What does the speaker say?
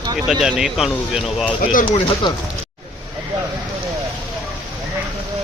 1091 રૂપિયાનો ભાવ છે. 17 ગુણી 17.